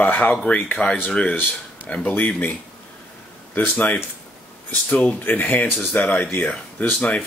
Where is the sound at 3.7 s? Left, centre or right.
Left.